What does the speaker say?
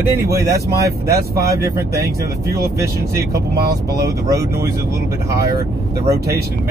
But anyway, that's 5 different things. You know, the fuel efficiency a couple miles below, the road noise is a little bit higher, the rotation.